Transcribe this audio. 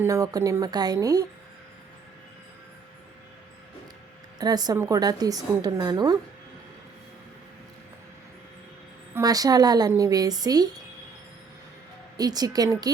ఒక నిమ్మకాయని రసం కూడా తీసుకుంటున్నాను. మసాలాలన్నీ వేసి ఈ చికెన్కి.